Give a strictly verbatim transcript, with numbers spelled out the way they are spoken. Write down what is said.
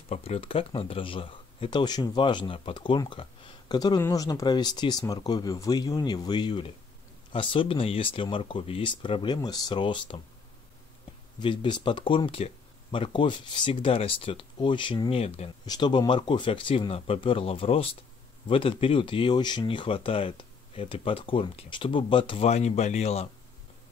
Попрет как на дрожжах. Это очень важная подкормка, которую нужно провести с морковью в июне, в июле. Особенно если у моркови есть проблемы с ростом. Ведь без подкормки морковь всегда растет очень медленно. И чтобы морковь активно поперла в рост, в этот период ей очень не хватает этой подкормки, чтобы ботва не болела.